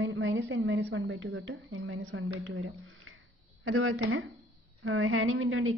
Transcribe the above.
Minus n minus 1 by 2 തൊട്ട് n minus 1 by 2 വരെ. അതുപോലെ തന്നെ ഹാനിങ് വിൻഡോന്റെ.